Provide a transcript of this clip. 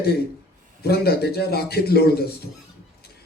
ते वृंदा त्याच्या राखेत लोळत असतो.